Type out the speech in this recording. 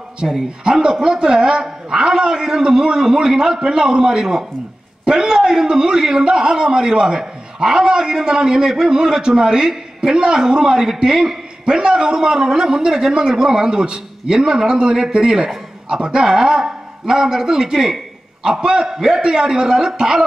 சரி. அந்த குளத்துல ஆணாக இருந்து மூழ்கினால் பெண்ணா உருமாறிடுவோம். பெண்ணா இருந்து மூழ்கி இருந்தா ஆணா மாறிடுவாங்க. ஆணாக இருந்த நான் என்னை போய் மூழ்க சொன்னாரு, பெண்ணாக உருமாறி விட்டேன். பெண்ணாக உருமாறின உடனே முந்தின ஜென்மங்கள் பூரா மறந்து போச்சு. என்ன நடந்ததுன்னே தெரியல. அப்பதான் நான் அந்த இடத்துல நிக்கிறேன். அப்ப வேட்டையாடி வர்றாரு தாள.